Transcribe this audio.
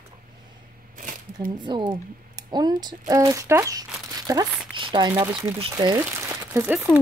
Drin. So. Und Strassstein habe ich mir bestellt. Das ist ein